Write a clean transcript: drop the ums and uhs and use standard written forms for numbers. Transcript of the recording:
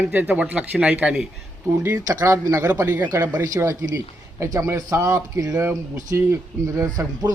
त्यांचं वट लक्ष नाही काय नाही. तोंडी तक्रार नगरपालिकेकडे बरेचशी वेळा केली. त्याच्यामुळे साप, किरडं, मुसी, उंदरं संपूर्ण.